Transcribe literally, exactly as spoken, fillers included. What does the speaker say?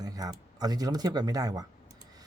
นะครับ เอาจริงๆแล้วมันเทียบกันไม่ได้ว่ะ